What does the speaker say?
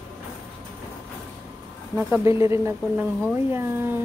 Nakabili rin ako ng Hoya.